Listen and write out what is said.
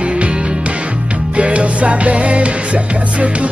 Quiero saber si acaso tú.